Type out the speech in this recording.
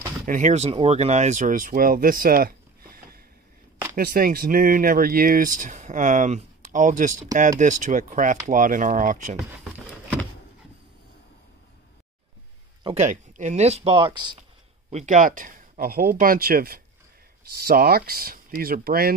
And here's an organizer as well. This thing's new, never used. I'll just add this to a craft lot in our auction. Okay, in this box, we've got a whole bunch of socks. These are brand